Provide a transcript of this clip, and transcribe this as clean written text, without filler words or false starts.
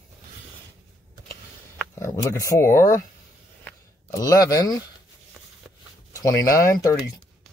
All right, we're looking for 11, 29, 30.